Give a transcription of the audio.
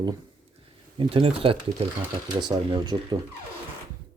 İnternet xətti, telefon xətti və sair mövcuddur.